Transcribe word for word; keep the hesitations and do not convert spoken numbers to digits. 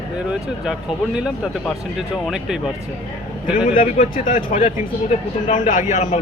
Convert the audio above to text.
এ রয়েছে। যা খবর নিলাম তাতে পার্সেন্টেজ অনেকটাই বাড়ছে। তৃণমূল দাবি করছে তারা ছ হাজার তিনশো মধ্যে প্রথম রাউন্ডে আগে আরামবাগ।